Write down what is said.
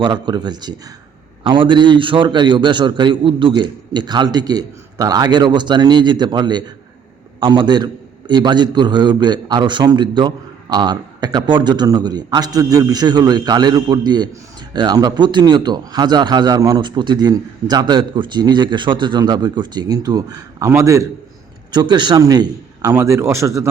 ভরাট করে ফেলছি। আমাদের এই সরকারি ও বেসরকারি উদ্যোগে এই খালটিকে তার আগের অবস্থানে নিয়ে যেতে পারলে আমাদের এই বাজিতপুর হয়ে উঠবে আরও সমৃদ্ধ আর একটা পর্যটন নগরী। আশ্চর্যের বিষয় হলো, এই খালের উপর দিয়ে আমরা প্রতিনিয়ত হাজার হাজার মানুষ প্রতিদিন যাতায়াত করছি, নিজেকে সচেতন দাবি করছি, কিন্তু আমাদের চোখের সামনেই আমাদের অসচেতন।